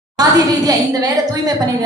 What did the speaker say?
சாதி ரீதியா இந்த வேலை தூய்மை பணி.